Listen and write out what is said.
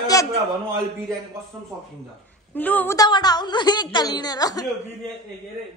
कुरा भनौँ, अहिले बिरयानी कसम सकिन्छ। लु उताबाट आउनु एकताल हिँडेर। यो बिरयानी के अरे।